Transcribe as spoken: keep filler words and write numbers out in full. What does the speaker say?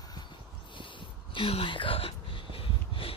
Oh my God.